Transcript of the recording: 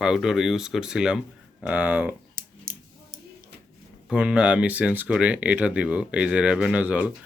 Powder use করছিলাম, এখন আমি চেঞ্জ করে এটা দিব, এই যে র্যাবেনাজল।